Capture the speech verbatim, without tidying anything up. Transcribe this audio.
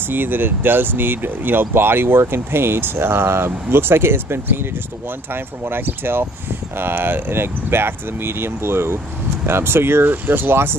See that it does need, you know, body work and paint. Um, looks like it has been painted just the one time from what I can tell, uh, and it back to the medium blue. Um, so you're there's lots